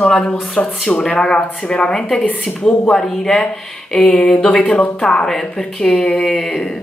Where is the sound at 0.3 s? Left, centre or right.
Left.